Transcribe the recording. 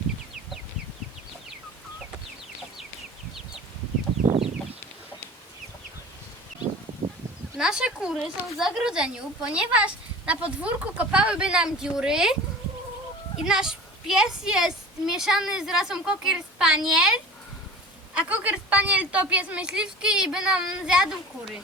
Nasze kury są w zagrodzeniu, ponieważ na podwórku kopałyby nam dziury i nasz pies jest mieszany z rasą Cocker Spaniel, a Cocker Spaniel to pies myśliwski i by nam zjadł kury.